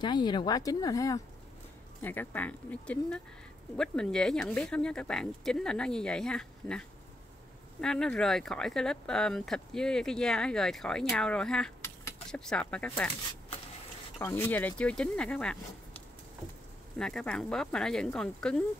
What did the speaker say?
Trái gì là quá chín rồi thấy không? Nè các bạn, nó chín đó. Quýt mình dễ nhận biết lắm nha các bạn, chín là nó như vậy ha. Nè. Nó rời khỏi cái lớp thịt với cái da nó rời khỏi nhau rồi ha. Sắp sọp mà các bạn. Còn như vậy là chưa chín nè các bạn. Nè các bạn bóp mà nó vẫn còn cứng.